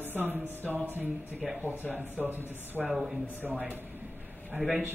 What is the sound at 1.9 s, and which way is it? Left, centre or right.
Speech, right.